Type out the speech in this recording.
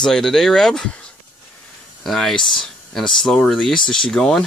Like today, Reb? Nice. And a slow release. Is she going?